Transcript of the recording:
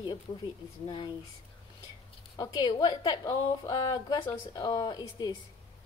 Above it is nice. Okay, what type of grass is this?